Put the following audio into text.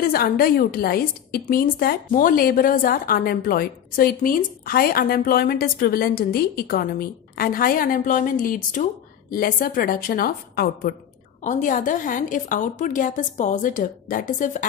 Is underutilized, it means that more laborers are unemployed. So it means high unemployment is prevalent in the economy, and high unemployment leads to lesser production of output. On the other hand, if output gap is positive, that is if